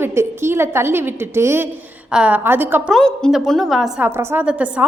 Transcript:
விட்டு கீழே தள்ளி விட்டுட்டு அதுக்கப்புறம் இந்த பொண்ணு பிரசாதத்தை.